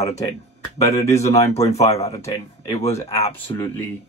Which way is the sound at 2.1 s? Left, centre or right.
Centre.